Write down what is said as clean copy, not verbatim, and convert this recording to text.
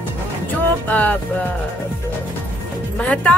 जो महता।